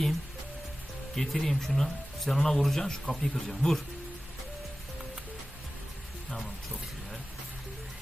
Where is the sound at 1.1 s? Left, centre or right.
Centre.